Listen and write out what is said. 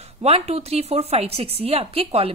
1 2 3 4 5 6 ये आपके कॉलम।